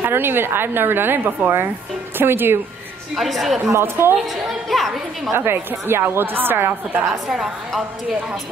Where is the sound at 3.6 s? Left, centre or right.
Right.